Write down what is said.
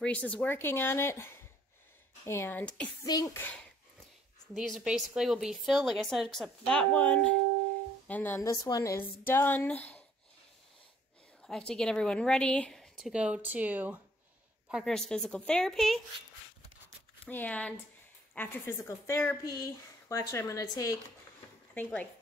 Breece is working on it, and I think these basically will be filled, like I said, except for that one. And then this one is done. I have to get everyone ready to go to Parker's physical therapy. And after physical therapy, well, actually I'm going to take, I think like